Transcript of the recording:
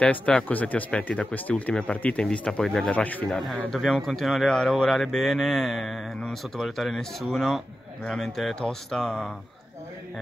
Testa, cosa ti aspetti da queste ultime partite in vista poi del rush finale? Dobbiamo continuare a lavorare bene, non sottovalutare nessuno, veramente tosta.